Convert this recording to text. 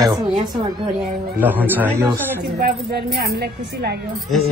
यहाँसम्म डोर्यायो। ल हुन्छ यो। बाबु जन्मियो, हामीलाई खुसी लाग्यो।